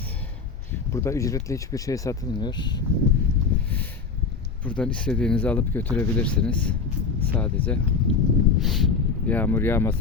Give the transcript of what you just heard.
Burada ücretli hiçbir şey satılmıyor. Buradan istediğinizi alıp götürebilirsiniz. Sadece yağmur yağmasın.